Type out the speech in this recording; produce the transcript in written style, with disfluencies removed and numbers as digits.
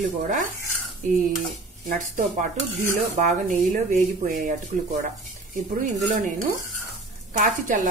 కూడా ఈ నట్స్తో పాటు గీలో బాగా నెయ్యిలో వేగిపోయాయి అటుకులు కూడా. ఇప్పుడు ఇందులో నేను కాచి చల్ల